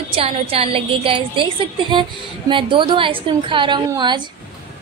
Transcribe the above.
चांद और चांद लग गई। गाइस देख सकते हैं मैं दो दो आइसक्रीम खा रहा हूँ आज।